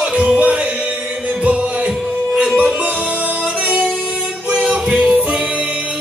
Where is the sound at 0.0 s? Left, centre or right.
Right.